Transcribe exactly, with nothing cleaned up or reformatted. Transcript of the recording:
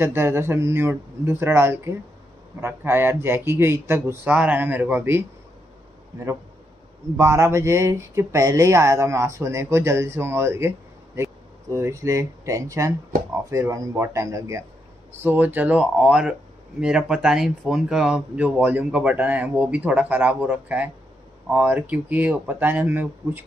चद्दर सब न्यू दूसरा डाल के रखा है यार। जैकी के इतना गुस्सा आ रहा है ना मेरे को अभी। मेरा बारह बजे के पहले ही आया था मैं आज सोने को, जल्दी सोऊंगा बोल के, तो इसलिए टेंशन, और फिर बाद में बहुत टाइम लग गया। सो चलो, और मेरा पता नहीं फ़ोन का जो वॉल्यूम का बटन है वो भी थोड़ा ख़राब हो रखा है, और क्योंकि पता नहीं उसमें कुछ।